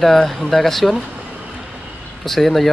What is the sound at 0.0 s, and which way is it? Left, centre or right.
Speech, centre.